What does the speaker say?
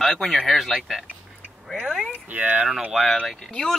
I like when your hair is like that. Really? Yeah, I don't know why I like it. You